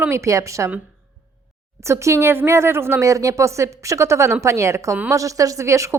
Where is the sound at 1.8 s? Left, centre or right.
Right.